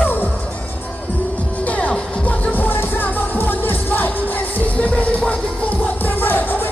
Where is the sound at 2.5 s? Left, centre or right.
Left.